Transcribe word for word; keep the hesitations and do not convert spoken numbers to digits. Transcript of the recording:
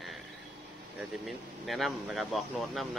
เดี๋ยวจะมีแนะนำแล้วก็บอกโน้ตนำ.